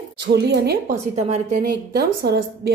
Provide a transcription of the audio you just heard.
છોલી અને પછી તમારે તેને એકદમ સરસ બે